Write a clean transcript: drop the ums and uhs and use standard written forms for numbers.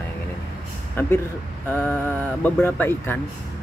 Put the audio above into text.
Yang ini hampir beberapa ikan.